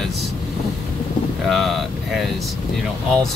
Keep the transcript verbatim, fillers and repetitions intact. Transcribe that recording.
Has, uh, has you know, also.